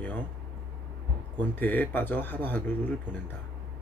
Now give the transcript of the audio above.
권태에 빠져 하루하루를 보낸다.